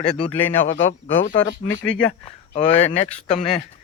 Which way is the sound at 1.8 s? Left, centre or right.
Left.